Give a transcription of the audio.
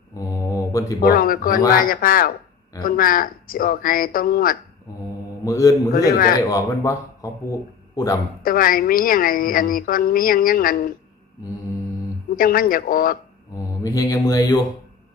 โอ้เพิ่นสิบอก ขอร้องไว้ก่อนว่าอย่าพาว เพิ่นว่าสิออกให้ต้องงวด โอ้มื้ออื่นมื้ออื่นจะได้ออกแม่นบ่ของปู่ดำ แต่ว่าให้แม่เฮียงไอ้อันนี้ก่อนแม่เฮียงยังอัน อืม จังมันอยากออก โอ้มีเฮงยังเมื่อยอยู่